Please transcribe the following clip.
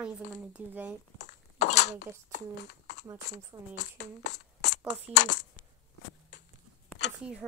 Not even gonna do that because I guess too much information. But if you heard.